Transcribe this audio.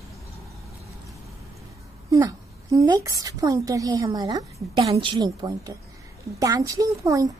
Now next pointer है हमारा dangling pointer. Dangling.